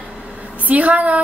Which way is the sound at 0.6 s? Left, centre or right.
Right.